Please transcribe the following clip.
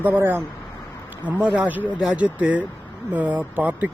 എന്താ പറയുക, നമ്മുടെ രാജ്യത്ത് പാർട്ടി.